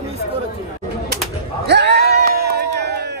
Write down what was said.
Miss করেছে।